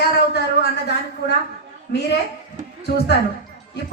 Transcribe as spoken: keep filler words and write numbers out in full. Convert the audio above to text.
తయారవుతారు అన్న దానికి కూడా మీరే చూస్తారు.